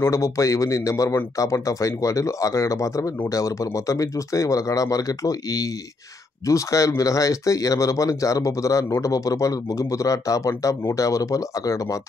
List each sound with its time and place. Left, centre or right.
0.0 s speech: left